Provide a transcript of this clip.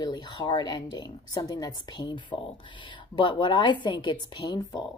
Really hard ending, something that's painful. But what I think it's painful.